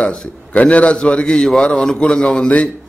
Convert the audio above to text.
కన్యారాశి వారికి ఈ వారం అనుకూలంగా ఉంది.